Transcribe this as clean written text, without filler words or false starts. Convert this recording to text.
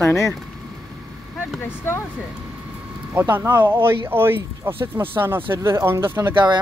Down here. How did they start it? I don't know. I said to my son, I said, look, I'm just going to go out.